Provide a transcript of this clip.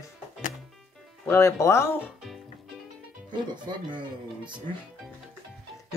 Will it blow? Who the fuck knows?